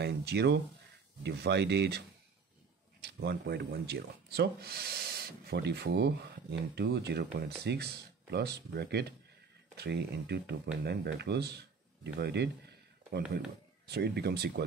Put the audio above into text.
90 divided 1.10. So 44 into 0.6 plus bracket 3 into 2.9 bracket close divided 1.1. So it becomes equal.